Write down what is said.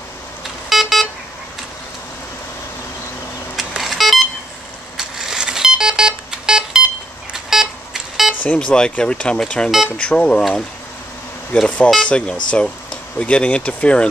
Seems like every time I turn the controller on, you get a false signal. So we're getting interference.